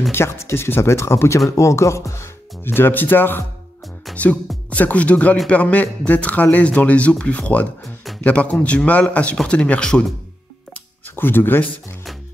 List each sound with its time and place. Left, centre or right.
0.1 s speech: left
2.7 s speech: left
4.1 s music: centre
4.6 s speech: left
7.8 s music: centre
8.2 s a man's voice: centre
11.1 s speech: left